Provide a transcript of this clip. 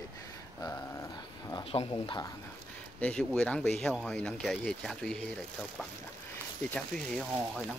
双峰塔啦。但是有的人袂晓吼，伊人举伊个井水虾来走放啦。伊井水虾吼，予人。